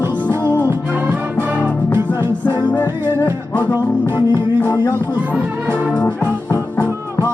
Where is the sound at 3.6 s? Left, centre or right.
Right.